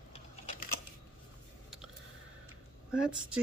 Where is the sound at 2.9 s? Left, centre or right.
Centre.